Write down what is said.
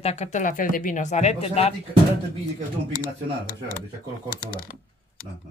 Dacă tot la fel de bine o să arate, dar... Arată bine că un pic național, așa, deci acolo colțul ăla. Da.